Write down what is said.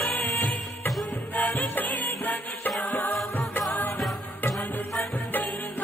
સુંદર શ્રી ઘનશ્યામ મારા મન મંદિરમાં.